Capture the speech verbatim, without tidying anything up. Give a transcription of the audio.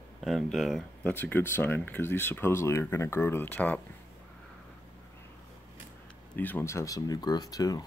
And uh, that's a good sign, because these supposedly are going to grow to the top. These ones have some new growth too.